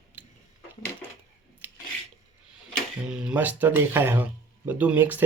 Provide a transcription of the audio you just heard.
મસ્ત દેખાય. હા, બધું મિક્સ.